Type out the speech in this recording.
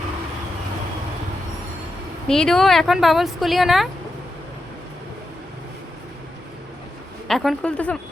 নিদু এখন বাবলস খুলিও না, এখন খুলতেছো।